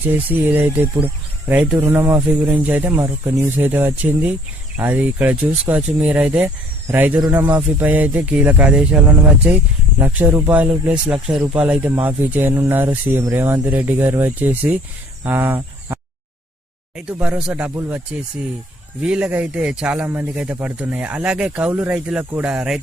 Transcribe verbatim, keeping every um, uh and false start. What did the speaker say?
వచ్చేసి ఏదైతే ఇప్పుడు రైతు రుణమాఫీ గురించి అయితే మరొక న్యూస్ అయితే వచ్చింది. అది ఇక్కడ చూసుకోవచ్చు మీరైతే. రైతు రుణమాఫీపై అయితే కీలక ఆదేశాలను వచ్చాయి. లక్ష రూపాయలు ప్లస్ లక్ష రూపాయలు అయితే మాఫీ చేయనున్నారు సీఎం రేవంత్ రెడ్డి గారు వచ్చేసి. ఆ, రైతు భరోసా డబ్బులు వచ్చేసి వీళ్ళకైతే చాలా మందికి అయితే పడుతున్నాయి. అలాగే కౌలు రైతులకు కూడా రైతు.